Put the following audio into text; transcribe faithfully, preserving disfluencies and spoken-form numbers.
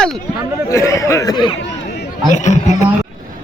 আজকের খেলার।